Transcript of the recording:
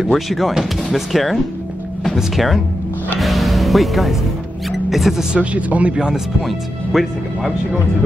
Where's she going? Miss Karen? Miss Karen? Wait, guys. It says associates only beyond this point. Wait a second, why would she go into the